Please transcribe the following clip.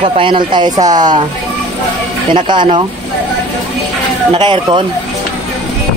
Pa-final tayo sa pinaka ano, naka-aircon.